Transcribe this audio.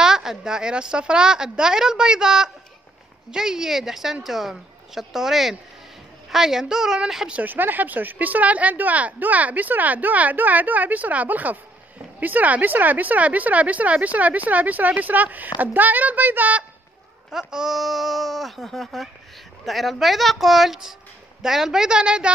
الدائرة الصفراء، الدائرة البيضاء. جيد، أحسنتم، شطورين. هيا ندوروا، ما نحبسوش ما نحبسوش، بسرعة الآن. دعاء دعاء بسرعة، دعاء دعاء دعاء بسرعة، بالخف، بسرعة بسرعة بسرعة بسرعة بسرعة بسرعة بسرعة بسرعة بسرعة. الدائرة البيضاء. أوه. الدائرة البيضاء قلت، الدائرة البيضاء ندى.